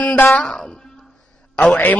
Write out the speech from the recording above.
دا او.